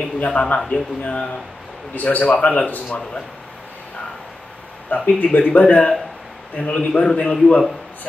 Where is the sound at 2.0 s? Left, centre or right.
Left.